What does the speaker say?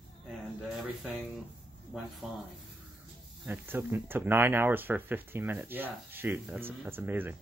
And everything went fine. It took 9 hours for 15 minutes. Yes. Shoot, that's amazing.